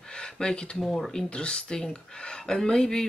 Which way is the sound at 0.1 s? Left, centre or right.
Centre.